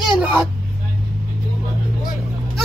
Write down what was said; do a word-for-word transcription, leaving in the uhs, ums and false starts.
Not.